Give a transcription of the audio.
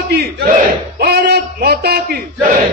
की जय, भारत माता की जय।